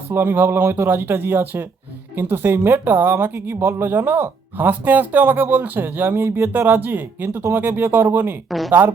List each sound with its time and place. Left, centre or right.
0.1 s speech: right
8.4 s speech: centre